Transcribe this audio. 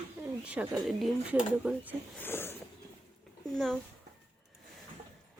সকালে ডিম সেদ্ধ করেছে। নাও।